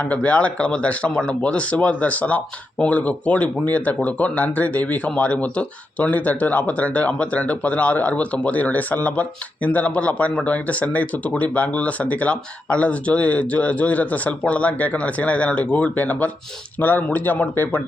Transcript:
அங்கே வியாழக்கிழமை தரிசனம் பண்ணும்போது சிவ தரிசனம் உங்களுக்கு கோடி புண்ணியத்தை கொடுக்கும். நன்றி. தெய்வீகம் மாரிமுத்து. 9842521669 என்னுடைய செல் நம்பர். இந்த நம்பரில் அப்பாயின்மெண்ட் வாங்கிட்டு சென்னை, தூத்துக்குடி, பெங்களூரில் சந்திக்கலாம். அல்லது ஜோதிடத்தை செல்ஃபோனில் தான் கேட்கணும்னு நினச்சிங்கன்னா இது என்னுடைய Google Pay number. உங்களால் முடிஞ்ச அமௌண்ட் பே பண்ணிட்டு.